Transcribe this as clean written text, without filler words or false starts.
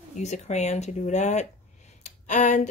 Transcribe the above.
Use a crayon to do that. And